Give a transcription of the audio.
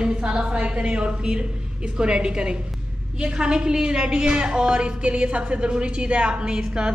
मसाला fry करें और फिर इसको रेडी करें। ये खाने के लिए रेडी है और इसके लिए सबसे ज़रूरी चीज़ है आपने इसका।